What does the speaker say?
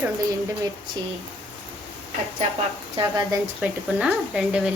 2 ఎండుమిర్చి, కచ్చా పచ్చాగా దంచి పెట్టుకున్న 2.